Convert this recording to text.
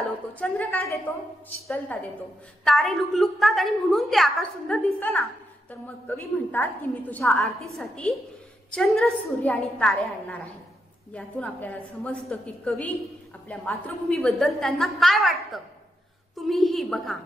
चालवतो. चंद्र काय देतो? शीतलता देतो. तारे लुकलुकतात आणि म्हणून ते आकाश सुंदर दिसतं ना. तर मग कवी म्हणतात की मी तुझ्या आरतीसाठी चंद्र, सूर्य आणि तारे आणणार आहे. यातून आपल्याला समजतं की कवी आपल्या मातृभूमीबद्दल त्यांना काय वाटतं. तुम्हीही बघा.